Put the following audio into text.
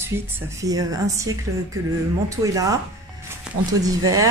Ensuite, ça fait un siècle que le manteau est là, manteau d'hiver.